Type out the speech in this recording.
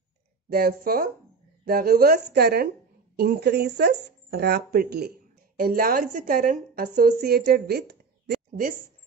Therefore, the reverse current increases rapidly. A large current associated with this